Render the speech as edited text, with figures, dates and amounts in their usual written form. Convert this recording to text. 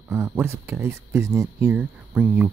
What is up, guys? Fizznet here, bringing you